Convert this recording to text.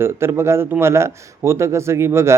तर बघा, आता तुम्हाला होतं कसं की बघा.